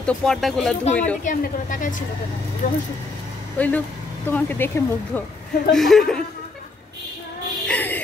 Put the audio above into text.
তো পর্দাগুলো ধুইলো। কেমনে করে তাকায় ছিল কেন? ওই লোক তোমাকে দেখে মুগ্ধ।